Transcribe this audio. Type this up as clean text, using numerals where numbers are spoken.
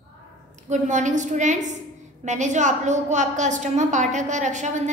Good morning students, मैंने जो आप लोगों को आपका अष्टमा पाठ का रक्षाबंधन।